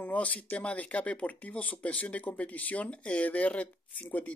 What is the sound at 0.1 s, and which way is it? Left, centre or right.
Speech, left.